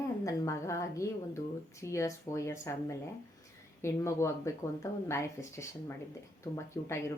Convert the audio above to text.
ನನ್ನ ಮಗ ಆಗಿ ಒಂದು 3 ಇಯರ್ಸ್ 4 ಇಯರ್ಸ್ ಆದಮೇಲೆ ಹೆಣ್ಮಗು ಆಗಬೇಕು ಅಂತ ಒಂದು ಮ್ಯಾನಿಫೆಸ್ಟೇಷನ್ ಮಾಡಿದ್ದೆ. ತುಂಬ ಕ್ಯೂಟಾಗಿರೋ.